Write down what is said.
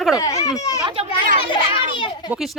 করো। বকিস।